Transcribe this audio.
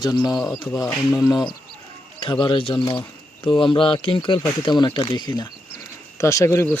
জন্য অথবা অন্যান্য খাবারের জন্য। তো আমরা কিং কোয়েল পাখি তেমন একটা দেখি না। তো আশা করি।